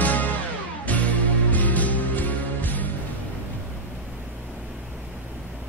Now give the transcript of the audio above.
(no speech)